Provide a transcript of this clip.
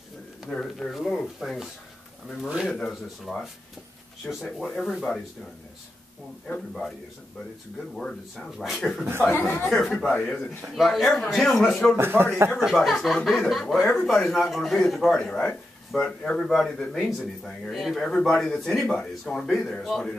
There are little things. I mean, Maria does this a lot. She'll say, well, everybody's doing this. Well, everybody isn't, but it's a good word that sounds like everybody. Everybody isn't. Like, Jim, let's go to the party. Everybody's going to be there. Well, everybody's not going to be at the party, right? But everybody that means anything, or everybody that's anybody is going to be there. Is what it